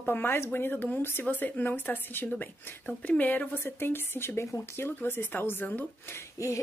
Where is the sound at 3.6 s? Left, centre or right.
Left.